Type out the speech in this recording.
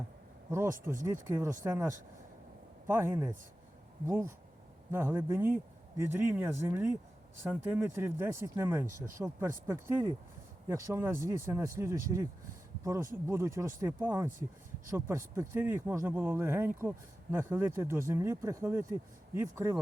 Росту, звідки росте наш пагінець, був на глибині від рівня землі сантиметрів 10 не менше. Що в перспективі, якщо в нас звідси на слідуючий рік будуть рости пагонці, що в перспективі їх можна було легенько нахилити до землі, прихилити і вкривати.